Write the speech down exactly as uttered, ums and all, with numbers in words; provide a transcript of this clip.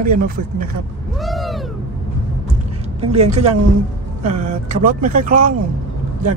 กเรียนมาฝึกนะครับ นักเรียนก็ยัง ขับรถไม่ค่อยคล่อง อยาก